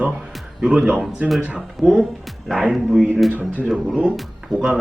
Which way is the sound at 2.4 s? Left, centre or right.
Centre.